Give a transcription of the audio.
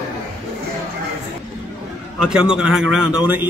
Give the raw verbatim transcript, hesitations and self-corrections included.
Okay, I'm not gonna hang around. I wanna eat.